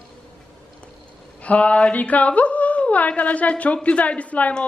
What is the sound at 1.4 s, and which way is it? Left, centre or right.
A woman's voice, left.